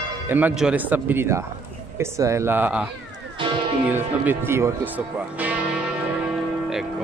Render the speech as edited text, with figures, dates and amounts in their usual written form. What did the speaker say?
E maggiore stabilità. Questo è quindi l'obiettivo è questo qua. Ecco.